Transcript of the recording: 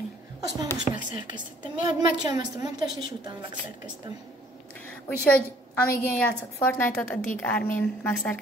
Azt már most megszerkesztettem. Ja, megcsinálom ezt a montást, és utána megszerkesztem. Úgyhogy amíg én játszok Fortnite-ot, addig Ármin megszerkeszti.